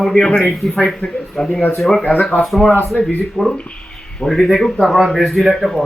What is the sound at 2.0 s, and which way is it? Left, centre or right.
Speech, left.